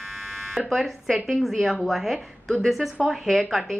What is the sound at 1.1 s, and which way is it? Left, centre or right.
A woman's voice, centre.